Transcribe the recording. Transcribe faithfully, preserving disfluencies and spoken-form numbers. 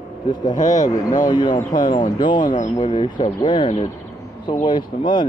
Just to have it, no, you don't plan on doing nothing with it except wearing it. It's a waste of money.